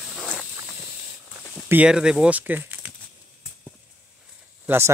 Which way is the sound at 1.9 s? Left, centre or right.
Centre.